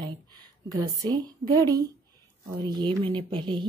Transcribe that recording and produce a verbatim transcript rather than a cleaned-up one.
घ से घड़ी। और ये मैंने पहले ही।